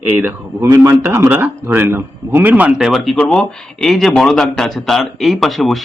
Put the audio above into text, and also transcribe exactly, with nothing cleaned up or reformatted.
এই দেখো, ভূমির মানটা আমরা ধরে নিলাম। ভূমির মানটা এবার কি করব? এই যে বড় দাগটা আছে, তার এই পাশে বসিয়ে।